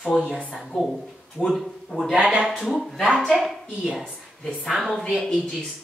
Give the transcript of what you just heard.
4 years ago would add up to 30 years. The sum of their ages.